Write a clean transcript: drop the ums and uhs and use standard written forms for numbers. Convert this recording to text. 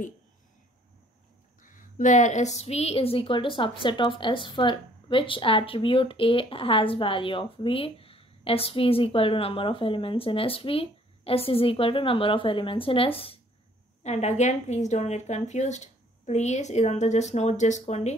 Where SV is equal to subset of S for which attribute A has value of V, SV is equal to number of elements in SV, S is equal to number of elements in S. And again, please don't get confused. Please ఇదంతా just note చేసుకోండి.